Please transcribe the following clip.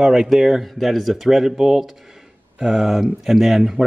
All right, there, that is the threaded bolt. And then what